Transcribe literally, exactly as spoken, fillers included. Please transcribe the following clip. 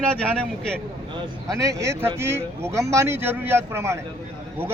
ધ્યાને મૂકે અને એ થકી ઘોઘંબાની જરૂરિયાત પ્રમાણે.